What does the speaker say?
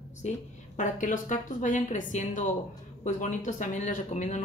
¿sí? Para que los cactus vayan creciendo pues bonitos, también les recomiendo no